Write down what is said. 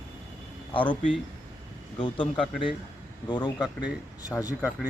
आरोपी गौतम काकडे, गौरव काकडे, शहाजी काकडे.